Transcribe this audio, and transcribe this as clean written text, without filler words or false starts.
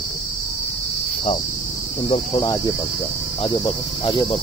खाओ, सुंदर थोड़ा आगे बढ़ जाओ, आगे बढ़ो, आगे बढ़ो।